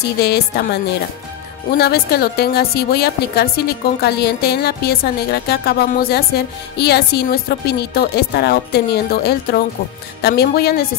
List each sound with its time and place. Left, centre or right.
0.2 s speech: left
1.8 s a woman's voice: left